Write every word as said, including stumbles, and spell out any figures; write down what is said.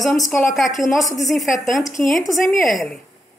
Vamos colocar aqui o nosso desinfetante quinhentos mililitros.